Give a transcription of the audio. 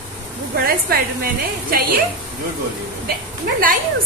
वो बड़ा स्पाइडरमैन है, चाहिए? झूठ बोलिए। मैं लाई हूँ।